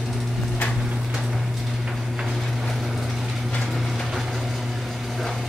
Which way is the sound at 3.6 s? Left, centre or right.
Centre.